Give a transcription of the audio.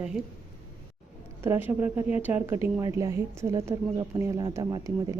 आहेत. तर अशा प्रकारे या 4 कटिंग वाढल्या आहेत. चला तर मग आपण याला आता मातीमध्ये.